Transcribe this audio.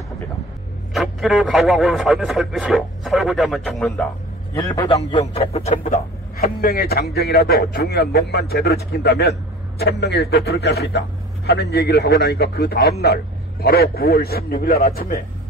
합니다. 죽기를 각오하고 살면 살 것이요, 살고자 하면 죽는다. 일부당경 적구 전부다. 한 명의 장정이라도 중요한 목만 제대로 지킨다면 1000명의 도 두렵게 할 수 있다 하는 얘기를 하고 나니까 그 다음날 바로 9월 16일 날 아침에